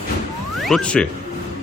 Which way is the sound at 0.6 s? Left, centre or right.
Centre.